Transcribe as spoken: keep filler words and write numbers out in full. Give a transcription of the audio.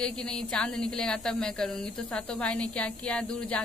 कि नहीं चांद निकलेगा तब मैं करूंगी। तो सातों भाई ने क्या किया, दूर जा।